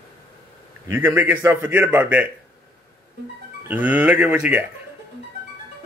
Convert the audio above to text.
You can make yourself forget about that. Look at what you got.